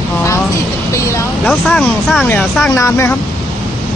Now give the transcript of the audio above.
อ๋อ 30-40 ปีแล้ว แล้วสร้างเนี่ยสร้างนานไหมครับ